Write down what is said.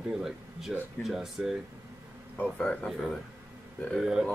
I think it's like Jase. Oh, facts. I feel it. Yeah.